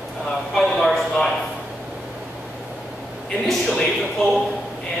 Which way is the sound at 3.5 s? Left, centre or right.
Centre.